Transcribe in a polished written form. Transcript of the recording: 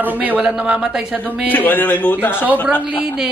Marumi, walang namamatay sa dumi. Wala may muta. Yung sobrang linis.